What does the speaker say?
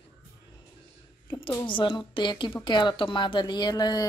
Eu tô usando o T aqui porque a tomada ali, ela